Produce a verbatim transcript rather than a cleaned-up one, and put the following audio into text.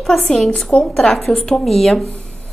Pacientes com traqueostomia.